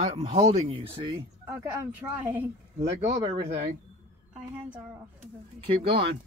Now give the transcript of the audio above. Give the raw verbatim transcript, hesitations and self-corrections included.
I'm holding you, see? Okay, I'm trying. Let go of everything. My hands are off of everything. Keep going.